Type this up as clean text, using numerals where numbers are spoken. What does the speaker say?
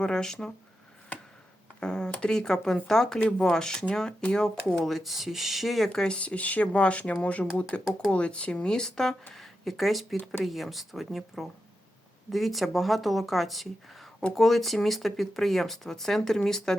Обережно. Трійка пентаклі, башня і околиці. Ще башня може бути, околиці міста, якесь підприємство, Дніпро. Дивіться, багато локацій. Околиці міста, підприємства, центр міста.